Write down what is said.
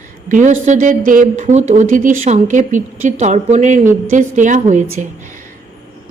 গৃহস্থদের দেব, ভূত, অতিথির সঙ্গে পিতৃতর্পণের নির্দেশ দেওয়া হয়েছে।